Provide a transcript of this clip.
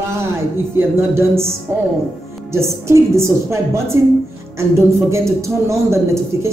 If you have not done so, just click the subscribe button and don't forget to turn on the notification.